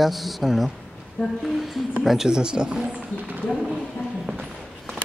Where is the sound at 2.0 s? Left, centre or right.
Centre.